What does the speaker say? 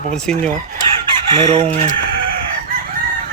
Papansin nyo, merong